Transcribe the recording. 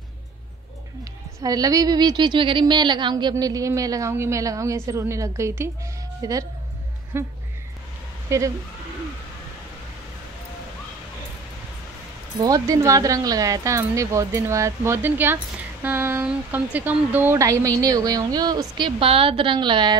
सारे लवी भी बीच बीच में कह रही मैं लगाऊंगी अपने लिए, मैं लगाऊंगी, मैं लगाऊंगी, ऐसे रोने लग गई थी इधर। फिर बहुत दिन बाद रंग लगाया था हमने, बहुत दिन बाद, बहुत दिन क्या, कम से कम 2-2.5 महीने हो गए होंगे, उसके बाद रंग लगाया।